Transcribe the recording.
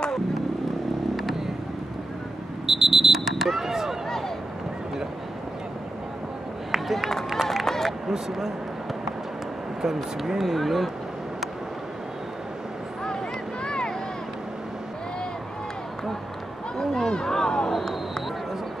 Mira. No se va. Cambio, si viene, no.